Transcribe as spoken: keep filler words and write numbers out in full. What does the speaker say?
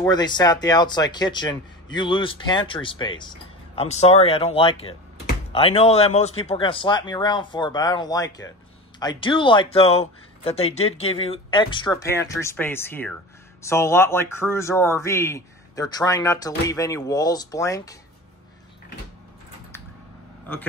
Where they sat the outside kitchen, you lose pantry space. I'm sorry, I don't like it. I know that most people are gonna slap me around for it, but I don't like it. I do like, though, that they did give you extra pantry space here. So a lot like Cruiser R V, they're trying not to leave any walls blank. Okay.